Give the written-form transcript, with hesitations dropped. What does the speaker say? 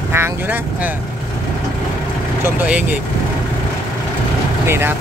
ห่างอยู่นะ ชมตัวเองอีก นี่นะครับ